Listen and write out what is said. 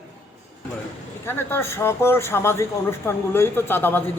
এখানে তো সকল সামাজিক অনুষ্ঠানগুলোই তো চাঁদাবাজি।